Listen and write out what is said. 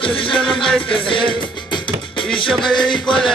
Yo ya no me qué hacer y yo me dedico a la